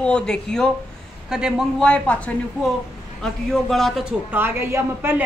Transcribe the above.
वो देखियो, कदे मंगवाए पाछे न्यू कहो अक यो गला तो छोटा आ गया, या मैं पहले।